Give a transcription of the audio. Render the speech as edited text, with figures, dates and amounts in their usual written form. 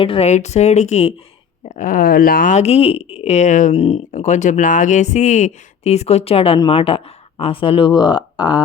Right సైడ్కి లాగి కొంచెం లాగేసి తీసుకొచ్చాడనమాట. అసలు.